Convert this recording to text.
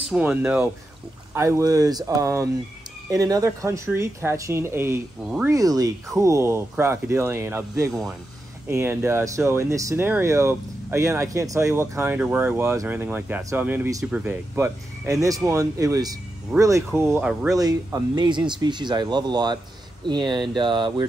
This one, though, I was in another country catching a really cool crocodilian, a big one. And so in this scenario, again, I can't tell you what kind or where I was or anything like that, so I'm going to be super vague. But in this one, it was really cool, a really amazing species I love a lot. And we were